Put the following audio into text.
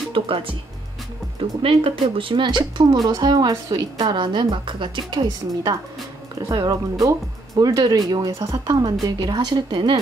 10도까지. 그리고 맨 끝에 보시면 식품으로 사용할 수 있다라는 마크가 찍혀 있습니다. 그래서 여러분도 몰드를 이용해서 사탕 만들기를 하실 때는